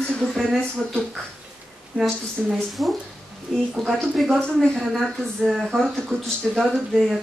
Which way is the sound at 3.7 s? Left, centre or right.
Centre.